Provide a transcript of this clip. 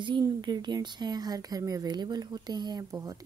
Easy ingredients हैं, हर घर में अवेलेबल होते हैं, बहुत।